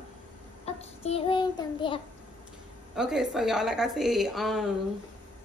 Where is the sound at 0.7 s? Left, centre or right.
Centre.